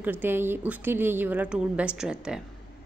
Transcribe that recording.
करते हैं ये, उसके लिए ये वाला टूल बेस्ट रहता है।